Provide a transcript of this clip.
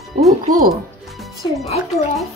Ooh, cool. It's your necklace.